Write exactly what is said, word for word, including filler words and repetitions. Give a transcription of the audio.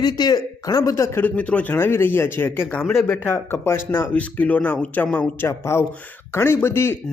રીતે ઘણા બધા ખેડૂત મિત્રો જણાવી રહ્યા છે કે ગામડે બેઠા કપાસના વીસ કિલોના ઊંચામાં ઊંચા ભાવ ઘણી બધી.